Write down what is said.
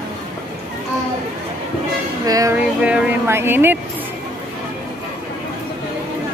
Very, very mainit.